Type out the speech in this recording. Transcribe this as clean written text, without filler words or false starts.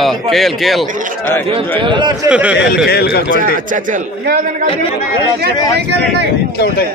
KL KL KL.